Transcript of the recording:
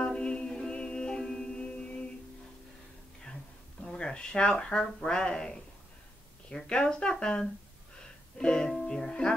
Okay, we're going to shout hooray. Here goes nothing. If you're